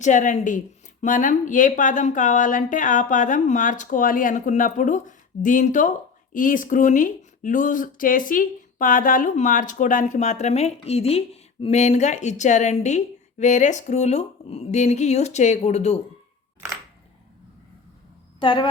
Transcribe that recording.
ఇచ్చారండి. మనం ఏ పాదం కావాలంటే ఆ పాదం మార్చుకోవాలి అనుకున్నప్పుడు దీంతో ఈ స్క్రూని లూజ్ చేసి పాదాలు మార్చుకోవడానికి మాత్రమే ఇది మెయిన్గా ఇచ్చారండి. వేరే స్క్రూలు దీనికి యూజ్ చేయకూడదు. తర్వాత.